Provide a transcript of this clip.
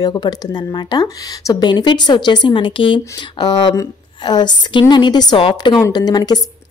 ఉపయోగపడుతుంది అనమాట. So benefits వచ్చేసి మనకి స్కిన్ అనేది సాఫ్ట్గా ఉంటుంది, మనకి.